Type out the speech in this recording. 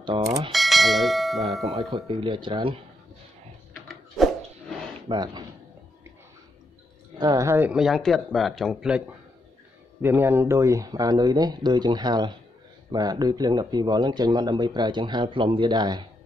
តឥឡូវបាទកុំឲ្យខូចពេលវេលាច្រើនបាទអើហើយម្យ៉ាងទៀតបាទចង់ភ្លេចវាមានដូចបាទនុយនេះដូចចង្ហាល់បាទដូចភ្លើង12វ៉ុលហ្នឹងចេញមកដើម្បីប្រើចង្ហាល់ផ្លុំវាដែរ។